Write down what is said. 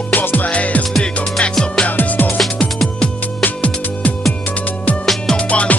Buster ass nigga, max about his hustle. Don't buy no.